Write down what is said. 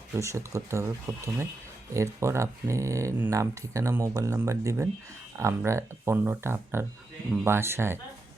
পরিশোধ করতে হবে প্রথমে। এরপর আপনি নাম, ঠিকানা, মোবাইল নাম্বার দিবেন, আমরা পণ্যটা আপনার বাসায়।